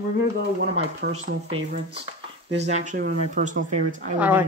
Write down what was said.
We're going to go one of my personal favorites. This is actually one of my personal favorites. I